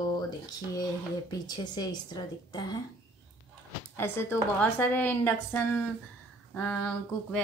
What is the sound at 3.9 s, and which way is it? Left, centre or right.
A woman's voice, centre.